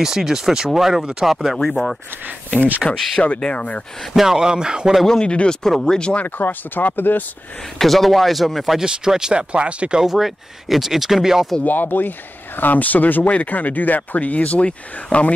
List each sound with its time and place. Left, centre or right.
0.0 s speech: centre
2.8 s speech: left
4.1 s speech: centre
5.2 s speech: left
5.6 s speech: centre
5.9 s speech: left
6.2 s speech: left
7.8 s speech: centre
8.8 s speech: centre
10.0 s speech: centre
11.6 s speech: left